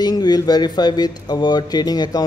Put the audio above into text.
Thing we will verify with our trading account.